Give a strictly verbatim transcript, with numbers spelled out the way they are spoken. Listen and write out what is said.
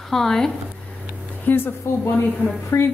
Hi, here's a full body kind of preview.